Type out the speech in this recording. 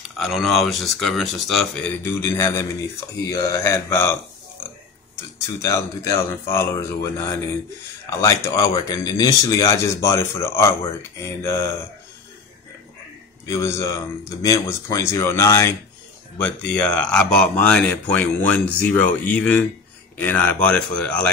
I don't know. I was discovering some stuff. The dude didn't have that many. He had about 2,000, 3,000 followers or whatnot, and I liked the artwork. And initially, I just bought it for the artwork, and it was the mint was 0.09, but the I bought mine at 0.10 even, and I bought it for, I like.